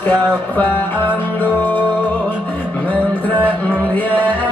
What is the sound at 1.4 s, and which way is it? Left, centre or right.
Music, left.